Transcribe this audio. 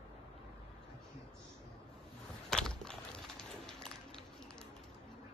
I can't stop.